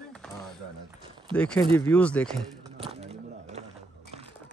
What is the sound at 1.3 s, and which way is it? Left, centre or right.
Speech, centre.